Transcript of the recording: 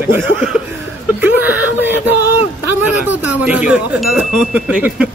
Grabe to! Tama na to, tama na to. Off na to. Thank you.